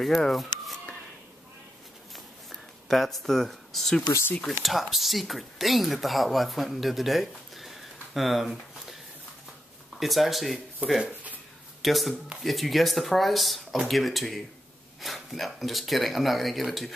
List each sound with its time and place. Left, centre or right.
0.0 s speech: centre
2.1 s a sound: centre
4.6 s speech: centre
9.9 s speech: centre
10.8 s speech: right
11.8 s speech: centre